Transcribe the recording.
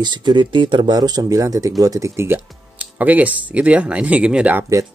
Security terbaru 9.2.3. Oke guys, gitu ya. Nah, ini gamenya ada update.